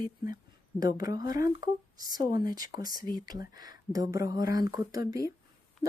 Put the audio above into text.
Доброго ранку, сонечко світле. Доброго ранку тобі.